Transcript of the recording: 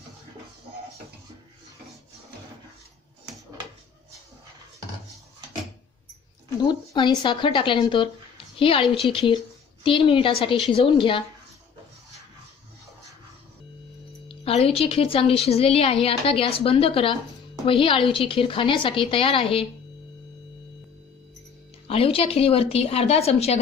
दूध आणि साखर टाकल्यानंतर ही आळूची खीर 3 मिनिटांसाठी शिजवून घ्या. आळूची खीर चांगली शिजलेली आहे. आता गॅस बंद करा व ही आळूची खीर खाण्यासाठी तयार आहे. आळूच्या खिरीवरती अर्धा चमचा.